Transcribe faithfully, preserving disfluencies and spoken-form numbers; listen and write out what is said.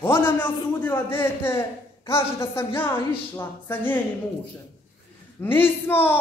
Ona me osudila, dete, kaže da sam ja išla sa njenim mužem. Nismo.